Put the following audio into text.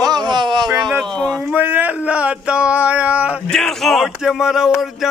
پینت پونگ میا لا توایا۔ او چې مره ور۔